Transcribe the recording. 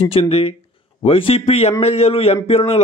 YCP ఎమ్మెల్యేలు, ఎంపీలను.